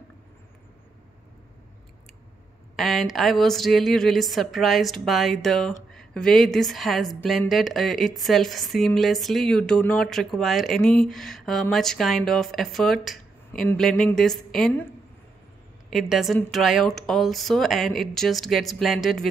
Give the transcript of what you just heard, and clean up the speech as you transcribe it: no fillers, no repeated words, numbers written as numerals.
And I was really, really surprised by the way this has blended itself seamlessly. You do not require any much kind of effort in blending this in. It doesn't dry out also, and it just gets blended.